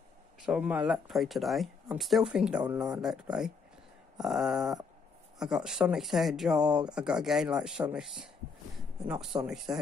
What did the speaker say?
So on my Let's Play today, I'm still thinking on my Let's Play. I got Sonic the Hedgehog, I got a game like Sonic, not Sonic the